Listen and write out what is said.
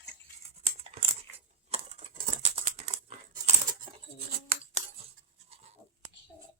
Okay.